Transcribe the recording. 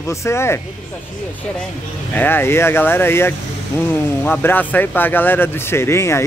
Você é? Caxias, Xerém. É aí, a galera aí, um abraço aí pra galera do Xerém aí.